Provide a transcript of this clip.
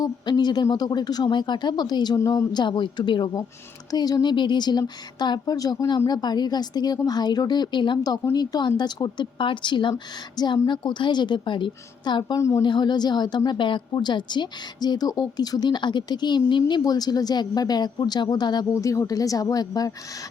নিজেদের মতো করে একটু সময় কাটাবো, তো এই জন্য যাবো, একটু বেরোবো, তো এই জন্যই বেরিয়েছিলাম। তারপর যখন আমরা বাড়ির কাছ থেকে এরকম হাই রোডে এলাম, তখনই একটু আন্দাজ করতে পারছিলাম যে আমরা কোথায় যেতে পারি। তারপর মনে হলো যে হয়তো আমরা ব্যারাকপুর যাচ্ছি, যেহেতু ও কিছুদিন আগে থেকে এমনি এমনি বলছিল যে একবার ব্যারাকপুর যাব, দাদা বৌদির হোটেলে যাব একবার।